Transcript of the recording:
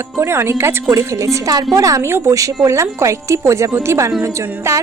করে অনেক কাজ করে ফেলেছে। তারপর আমিও বসে পড়লাম কয়েকটি প্রজাপতি বানানোর জন্য। তার।